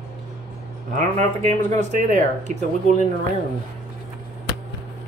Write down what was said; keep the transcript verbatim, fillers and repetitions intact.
I don't know if the camera's gonna stay there. It keeps wiggling around.